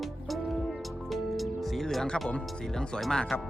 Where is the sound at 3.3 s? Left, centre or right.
Left.